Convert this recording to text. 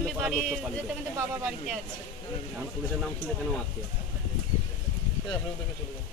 আমি বাড়ি যেতে আমাদের বাবা বাড়িতে আছে। এখন পুলিশের নাম শুনলে কেন মারতে?